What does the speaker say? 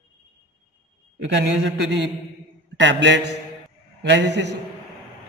You can use it to the tablets. Guys, this is